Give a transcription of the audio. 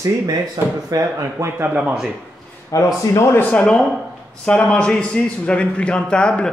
Mais ça peut faire un coin de table à manger. Alors sinon, le salon, salle à manger ici, si vous avez une plus grande table.